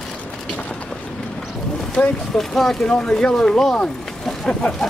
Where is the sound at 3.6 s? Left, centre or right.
Centre.